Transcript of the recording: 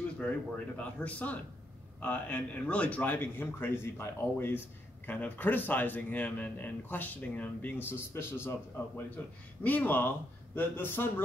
Was very worried about her son and really driving him crazy by always kind of criticizing him and questioning him, being suspicious of what he's doing. Meanwhile, the son